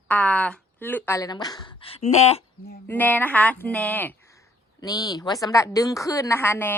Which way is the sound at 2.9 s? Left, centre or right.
Left.